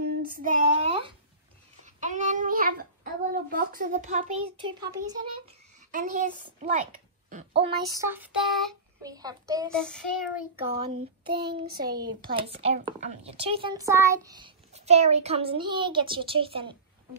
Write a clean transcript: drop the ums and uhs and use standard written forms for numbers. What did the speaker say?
There. And then we have a little box with the puppies, two puppies in it. And here's like all my stuff there. We have this. The fairy garden thing. So you place your tooth inside. Fairy comes in here, gets your tooth and